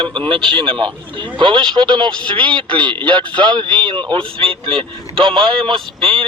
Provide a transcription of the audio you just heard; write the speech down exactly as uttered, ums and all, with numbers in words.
не чинимо. Коли ж ходимо в світлі, як сам Він у світлі, то маємо спільне.